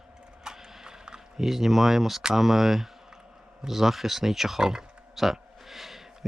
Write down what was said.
І знімаємо з камери захисний чохол. Все.